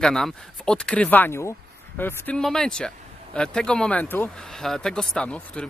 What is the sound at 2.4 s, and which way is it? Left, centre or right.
Speech, centre.